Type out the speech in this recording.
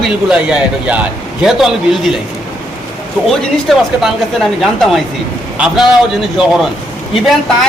বিলগুলা ইয়া এটা ইয়া, যেহেতু আমি বিল দিলাইছি। তো ওই জিনিসটা আজকে তার কাছে আমি জানতাম আইছি, আপনারাও জিনিস করেন ইভেন তাই।